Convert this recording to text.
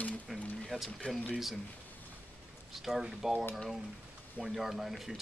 And we had some penalties and started the ball on our own 1 yard line a few